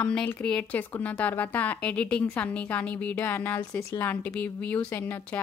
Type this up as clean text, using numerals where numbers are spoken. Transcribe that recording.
Thumbnail create చేసుకున్న తర్వాత editings అన్నీ కానీ, వీడియో అనాలిసిస్ లాంటివి, వ్యూస్ ఎన్ని వచ్చాయి.